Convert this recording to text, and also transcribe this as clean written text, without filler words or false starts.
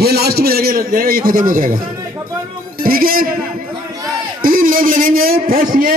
ये लास्ट में जाएगा, ये खत्म हो जाएगा। ठीक है, 3 लोग लगेंगे। फर्स्ट ये।